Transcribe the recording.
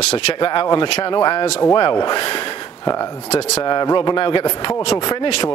So check that out on the channel as well. Rob will now get the portal finished.